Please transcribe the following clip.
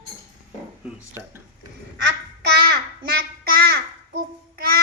Start. అక్క, నక్క, కుక్క.